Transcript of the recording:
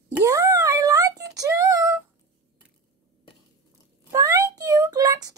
Yeah, I like it too. Thank you, Glax.